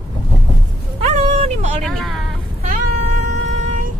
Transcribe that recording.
Halo, nih Mbak Olin nih. Hai.